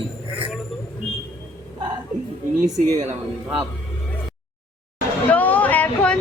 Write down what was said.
English শিখে গেলাম আমি, ভাব। তো এখন।